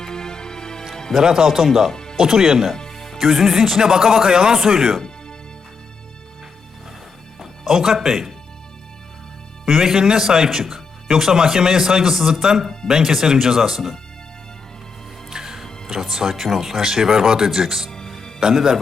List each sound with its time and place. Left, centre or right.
0.0 s music: centre
1.2 s speech: right
1.6 s speech: centre
1.9 s music: left
2.1 s speech: centre
2.9 s music: centre
3.2 s speech: centre
7.3 s music: centre
7.8 s speech: centre
9.6 s speech: centre
11.2 s speech: right
15.3 s music: centre
15.9 s speech: centre